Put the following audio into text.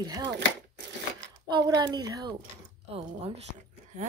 Help. Why would I need help? Oh, I'm just.